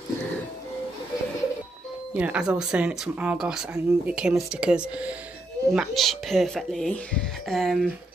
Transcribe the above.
Yeah, as I was saying, it's from Argos and it came with stickers, match perfectly.